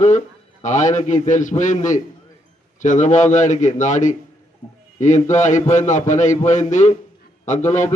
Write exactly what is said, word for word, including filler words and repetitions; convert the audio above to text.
ఆయనకి తెలిసిపోయింది చంద్రబాబు నాయుడికి నాడి, ఈయనతో అయిపోయింది, నా పని అయిపోయింది. అందులో.